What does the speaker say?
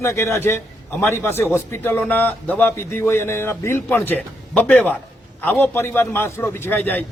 કર્યા છે. અમારી પાસે હોસ્પિટલોના દવા પીધી હોય અને એના બિલ પણ છે બબ્બે વાર. આવો પરિવાર માસડો વિછડાઈ જાય.